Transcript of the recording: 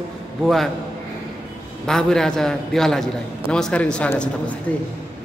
बुवा बाबुराजा देवालाजीलाई। नमस्कार अनि स्वागत छ तपाईँलाई।